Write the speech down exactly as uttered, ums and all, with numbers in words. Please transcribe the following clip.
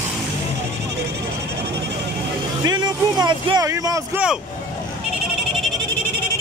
Tinubu must go, he must go.